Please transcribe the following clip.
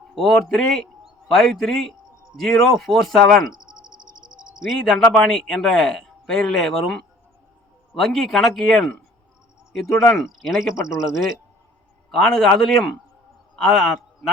4353047 we Dandapani என்ற பெயரிலே வரும். வங்கி கணக்கு எண் இத்துடன் இணைக்கப்பட்டுள்ளது. காணுக. அதுலேயும்.